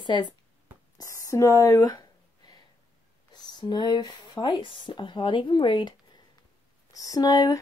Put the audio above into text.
It says snow fights. I can't even read. Snow.